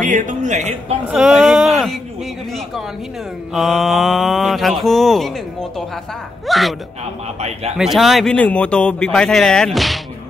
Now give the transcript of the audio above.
พี่ต้องเหนื่อยให้กล้องซูมไปมา นี่คือพิธีกรพี่หนึ่ง อ๋อ ทั้งคู่ พี่หนึ่งโมโตพาซ่า มาไปอีกแล้ว ไม่ใช่พี่หนึ่งโมโตบิ๊กไบค์ไทยแลนด์